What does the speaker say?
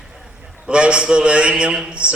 Благословенням.